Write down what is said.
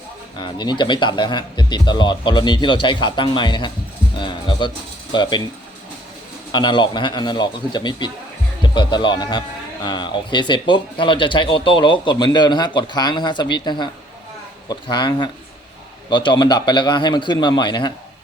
ทีนี้จะไม่ตัดแล้วฮะ จะติดตลอดกรณีที่เราใช้ขาตั้งไมค์นะฮะ เราก็เปิดเป็น อนาล็อกนะฮะ อนาล็อกก็คือจะไม่ปิด จะเปิดตลอดนะครับ โอเค เสร็จปุ๊บ ถ้าเราจะใช้ auto เราก็กดเหมือนเดิมนะฮะ กดค้างนะฮะ สวิตช์นะฮะ กดค้างฮะ เราจอมันดับไปแล้วก็ให้มันขึ้นมาใหม่นะฮะ